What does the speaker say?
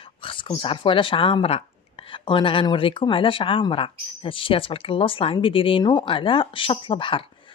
وخصكم تعرفوا علاش عامرة، وأنا غنوريكم علاش عامرة. هادشي تبارك الله صلى عندي دايرينو على شط البحر.